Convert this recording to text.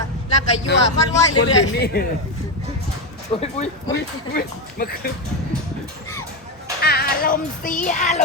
แล้วก็ยั่วคอนวอย คน เรื่อย ถึงนี่ อุ้ยอุ้ยอุ้ยอุ้ยมันคือ อารมณ์เสียอาร